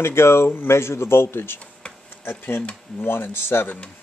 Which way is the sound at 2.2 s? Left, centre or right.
Left.